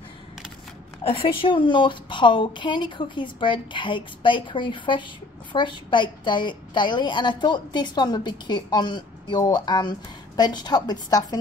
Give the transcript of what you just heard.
Official North Pole candy, cookies, bread, cakes, bakery, fresh baked daily. And I thought this one would be cute on your bench top with stuff in.